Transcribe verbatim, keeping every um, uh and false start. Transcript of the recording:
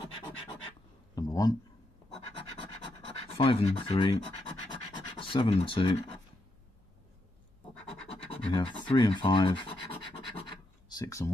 Number one, five and three, seven and two. We have three and five, six and